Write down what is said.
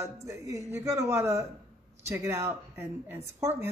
You're going to want to check it out and support me.